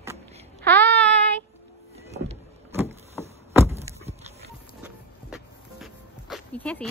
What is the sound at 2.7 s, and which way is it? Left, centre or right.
Vehicle, centre.